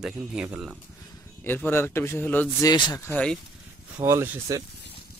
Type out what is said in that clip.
দেখেন ভেঙে ফেললাম। এরপর আরেকটা বিষয় হলো, যে শাখায় ফল এসেছে।